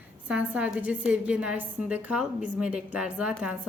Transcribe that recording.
Sen sadece sevgi enerjisinde kal. Biz melekler zaten